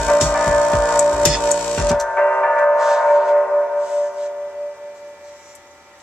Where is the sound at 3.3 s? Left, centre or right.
Centre.